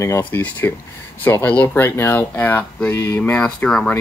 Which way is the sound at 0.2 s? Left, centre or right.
Left.